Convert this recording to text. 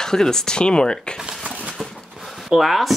Look at this teamwork. Last